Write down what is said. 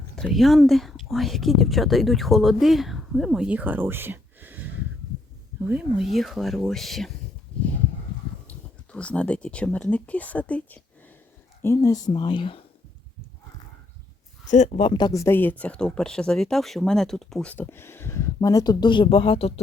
Троянди. Ой, які, дівчата, йдуть холоди. Ви мої хороші. Ви мої хороші. Хто знає, де ті чемерники садить. І не знаю. Це вам так здається, хто вперше завітав, що в мене тут пусто. У мене тут дуже багато.